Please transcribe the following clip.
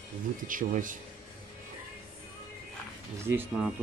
Выточилась. Здесь на